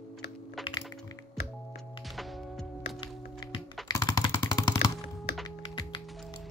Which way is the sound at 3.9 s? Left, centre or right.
Centre.